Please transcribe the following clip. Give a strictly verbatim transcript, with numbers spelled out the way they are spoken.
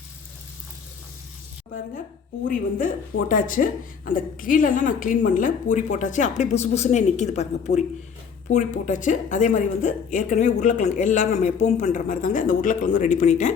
பாருங்கள், பூரி வந்து போட்டாச்சு. அந்த கீழெல்லாம் நான் க்ளீன் பண்ணல, பூரி போட்டாச்சு. அப்படியே புசு புசுன்னே நிற்கிது பாருங்கள் பூரி. பூரி போட்டாச்சு. அதே மாதிரி வந்து ஏற்கனவே உருளைக்கிழங்கு எல்லோரும் நம்ம எப்பவும் பண்ணுற மாதிரி தாங்க அந்த உருளைக்கிழங்கு ரெடி பண்ணிட்டேன்.